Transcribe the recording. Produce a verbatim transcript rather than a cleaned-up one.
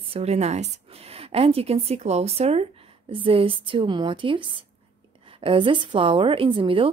It's really nice. And you can see closer these two motifs. Uh, this flower in the middle.